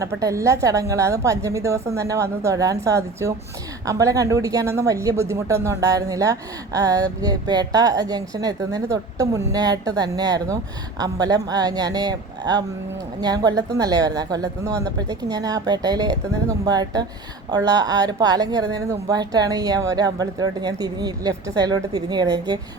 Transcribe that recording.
പ്രധാനപ്പെട്ട എല്ലാ ചടങ്ങുകളും അത് പഞ്ചമി ദിവസം തന്നെ വന്ന് തൊഴാൻ സാധിച്ചു. അമ്പലം കണ്ടുപിടിക്കാനൊന്നും വലിയ ബുദ്ധിമുട്ടൊന്നും ഉണ്ടായിരുന്നില്ല. പേട്ട ജംഗ്ഷൻ എത്തുന്നതിന് തൊട്ട് മുന്നേ ആയിട്ട് തന്നെയായിരുന്നു അമ്പലം. ഞാൻ കൊല്ലത്തുനിന്നല്ലേ വരുന്നത്. കൊല്ലത്തുനിന്ന് വന്നപ്പോഴത്തേക്ക് ഞാൻ ആ പേട്ടയിൽ എത്തുന്നതിന് മുമ്പായിട്ട് ഉള്ള ആ ഒരു പാലം കയറുന്നതിന് മുമ്പായിട്ടാണ് ഈ ഒരു അമ്പലത്തിലോട്ട് ഞാൻ തിരിഞ്ഞ് ലെഫ്റ്റ് സൈഡിലോട്ട് തിരിഞ്ഞ് കയറിയത്. എനിക്ക്.